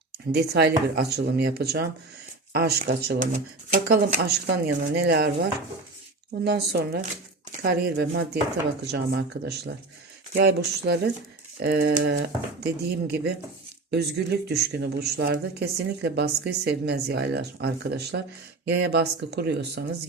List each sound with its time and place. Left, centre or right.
0.3 s speech: right